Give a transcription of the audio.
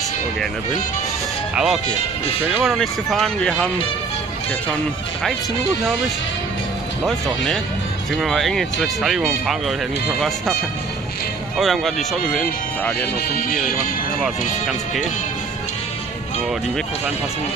So gerne bin. Aber okay, ich bin immer noch nichts gefahren. Wir haben jetzt schon 13 Uhr, glaube ich. Läuft doch, ne? Sind wir mal eng jetzt zu Excalibur und fahren, glaube ich, nicht mal was. Oh, wir haben gerade die Show gesehen. Ja, die hat nur 5-Jährige gemacht, aber sonst ganz okay. So, die Mikros anpassen.